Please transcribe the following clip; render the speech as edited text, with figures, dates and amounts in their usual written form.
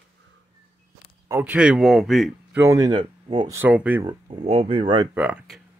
Okay, we'll be building it. We'll be right back.